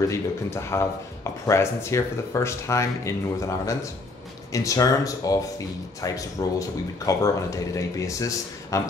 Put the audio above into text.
Really looking to have a presence here for the first time in Northern Ireland. In terms of the types of roles that we would cover on a day-to-day basis,